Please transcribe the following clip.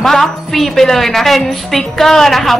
รับฟรีไปเลยนะ เป็นสติกเกอร์นะคะ